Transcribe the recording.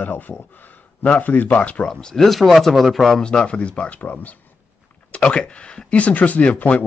Helpful. Not for these box problems. It is for lots of other problems, not for these box problems. Okay, eccentricity of point.